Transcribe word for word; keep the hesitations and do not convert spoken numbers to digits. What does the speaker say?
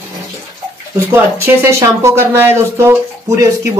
उसको अच्छे से शैम्पू करना है दोस्तों, पूरे उसकी।